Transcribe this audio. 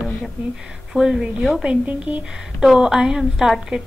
होंगे अपनी full video painting की। तो आए हम स्टार्ट करते।